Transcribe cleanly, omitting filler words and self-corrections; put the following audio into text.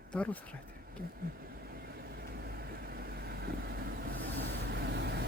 따로 살아야 돼요. 깻잎.